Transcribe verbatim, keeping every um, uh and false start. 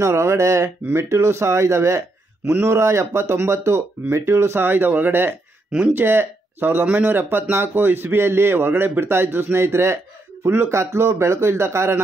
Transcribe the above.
ಒಳಗಡೆ ಮೆಟ್ಟಿಲು ಸಹ ಇದ್ದಾವೆ. ಮುನ್ನೂರ ಎಪ್ಪತ್ತೊಂಬತ್ತು ಮೆಟ್ಟಿಲು ಸಹ ಇದೆ ಒಳಗಡೆ. ಮುಂಚೆ ಸಾವಿರದ ಒಂಬೈನೂರ ಎಪ್ಪತ್ನಾಲ್ಕು ಇಸ್ವಿಯಲ್ಲಿ ಒಳಗಡೆ ಬಿಡ್ತಾ ಇದ್ರು ಸ್ನೇಹಿತರೆ. ಫುಲ್ಲು ಕತ್ಲು, ಬೆಳಕು ಇಲ್ಲದ ಕಾರಣ.